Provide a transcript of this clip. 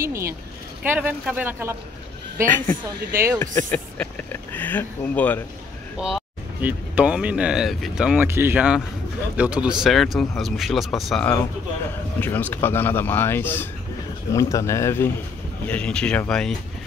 Pequenininha. Quero ver no cabelo aquela bênção de Deus. Vambora. Bora. E tome neve. Estamos aqui já, deu tudo certo, as mochilas passaram, não tivemos que pagar nada mais. Muita neve e a gente já vai.